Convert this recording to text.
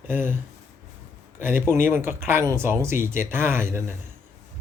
เออ อันนี้พวกนี้มันก็คลั่ง2475อยู่นั่นน่ะ